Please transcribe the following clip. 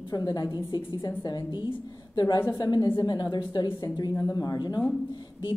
From the 1960s and 70s, the rise of feminism and other studies centering on the marginal, the